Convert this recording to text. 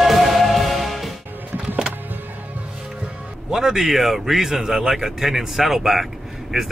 One of the reasons I like attending Saddleback is